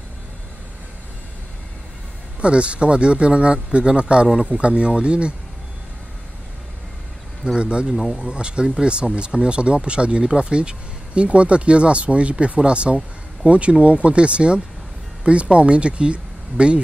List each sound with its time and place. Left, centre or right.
2.4 s speech: right
7.5 s speech: right
7.9 s speech: centre
8.2 s speech: right